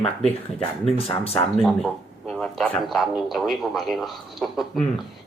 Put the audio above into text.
มักเด้อาจารย์1331นี่ ครับผมแม่นว่าจับ ครับ 31แต่ว่ามีผู้หมายเนาะ อืม